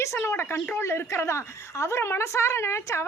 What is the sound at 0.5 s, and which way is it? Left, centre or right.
Speech, left.